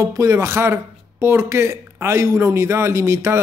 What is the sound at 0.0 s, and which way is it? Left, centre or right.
Speech, right.